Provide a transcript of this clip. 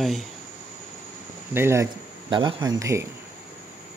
Đây là đã bắt hoàn thiện.